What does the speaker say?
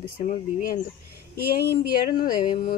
Estemos viviendo. Y en invierno debemos